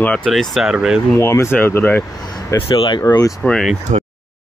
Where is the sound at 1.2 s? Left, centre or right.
Left.